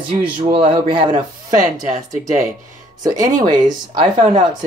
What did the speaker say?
As usual, I hope you're having a fantastic day. So anyways, I found out